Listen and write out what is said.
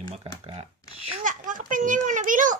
Sama kakak. Enggak, kakak pengen warna biru.